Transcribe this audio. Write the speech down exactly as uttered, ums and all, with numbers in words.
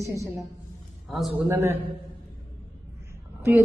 വിശേഷമല്ലോ? ആ, സുഖം തന്നെ. ഇപ്പൊ ഈ.